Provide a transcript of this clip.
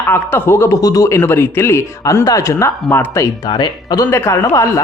ಆಗ್ತಾ ಹೋಗಬಹುದು ಎನ್ನುವ ರೀತಿಯಲ್ಲಿ ಅಂದಾಜನ್ನ ಮಾಡ್ತಾ ಇದ್ದಾರೆ. ಅದೊಂದೇ ಕಾರಣವೂ ಅಲ್ಲ.